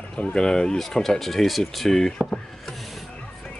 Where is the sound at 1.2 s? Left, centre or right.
Centre.